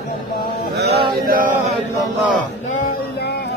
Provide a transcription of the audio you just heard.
لا إله إلا الله.